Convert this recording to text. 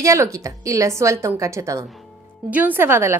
Ella lo quita y le suelta un cachetadón. Jun se va de la